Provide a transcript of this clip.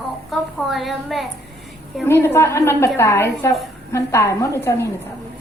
ออกก็พอแล้วแม่ นี่นะเจ้า อันมันบ่ต๋ายเจ้า มันต๋ายหมดเลยเจ้านี่นะเจ้า